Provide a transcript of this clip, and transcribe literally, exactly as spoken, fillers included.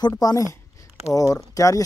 Foot पानी और क्यारी।